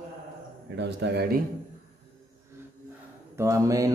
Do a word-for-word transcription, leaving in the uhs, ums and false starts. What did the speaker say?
ଏଇଟା ହେଉଛି ତା ଗାଡ଼ି। ତ ଆମେ।